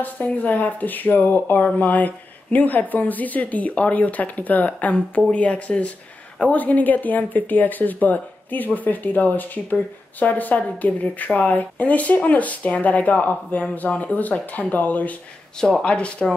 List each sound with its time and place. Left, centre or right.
0.0 s speech: left